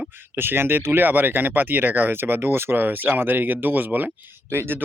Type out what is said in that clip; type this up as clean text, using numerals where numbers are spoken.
তো সেখান থেকে তুলে আবার এখানে পাতিয়ে রাখা হয়েছে বা দোগজ করা হয়েছে, আমাদের এদিকে দোগজ বলে। তো এই যে।